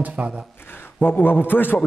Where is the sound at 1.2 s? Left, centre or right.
Left.